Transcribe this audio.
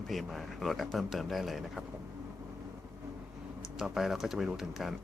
Play มาโหลดแอปเพิ่มเติมได้เลยนะครับผม ต่อไปเราก็จะไปดูถึงการ